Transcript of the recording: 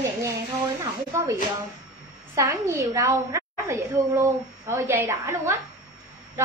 Nhẹ nhàng thôi, nó không có bị sáng nhiều đâu, rất là dễ thương luôn. Rồi dày đỏ luôn á.